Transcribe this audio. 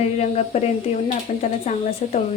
रंगापर्यंत येऊन आपण त्याला चांगलं असं तळून.